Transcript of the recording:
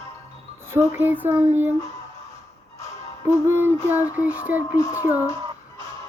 Çok heyecanlıyım. Bu bölge arkadaşlar bitiyor.